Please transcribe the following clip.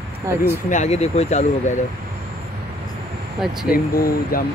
अभी उसमें आगे देखो, ये चालू हो गया है। नींबू, जाम।